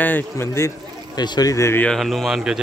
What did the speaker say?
एक मंदिर ईश्वरी देवी और हनुमान का।